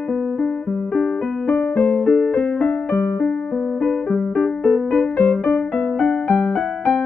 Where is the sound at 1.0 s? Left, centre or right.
Left.